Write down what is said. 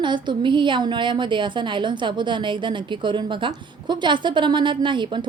तुम्हीही या उन्हाळ्यामध्ये असा नायलॉन साबुदाणा एकदा नक्की करून बघा. खूप जास्त प्रमाणात नाही, पण.